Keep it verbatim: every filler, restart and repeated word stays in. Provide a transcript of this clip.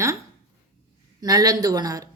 Nallanthuvanar.